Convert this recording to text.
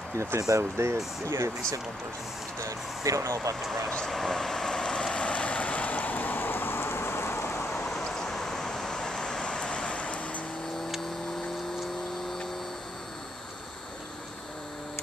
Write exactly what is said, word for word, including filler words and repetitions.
You know if anybody was dead? Yeah, they said one person was dead. They don't know about the rest. Oh.